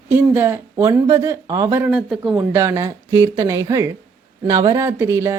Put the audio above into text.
இந்த 9 ஆவரணத்துக்கு உண்டான கீர்த்தனைகள் நவராத்திரியில